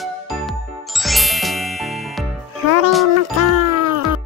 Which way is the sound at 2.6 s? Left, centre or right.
Right.